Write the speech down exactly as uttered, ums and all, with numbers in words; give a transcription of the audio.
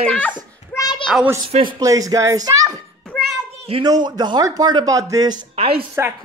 Stop bragging. I was fifth place, guys. Stop bragging. You know, the hard part about this, I sacrificed.